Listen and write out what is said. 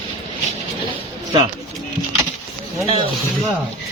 Start.